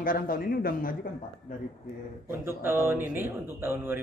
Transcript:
Anggaran tahun ini udah mengajukan Pak dari Untuk tahun ini, untuk tahun.